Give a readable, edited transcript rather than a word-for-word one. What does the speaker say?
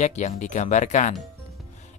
Yang digambarkan.